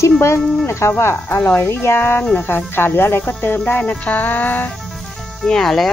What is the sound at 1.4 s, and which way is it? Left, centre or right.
Speech, left.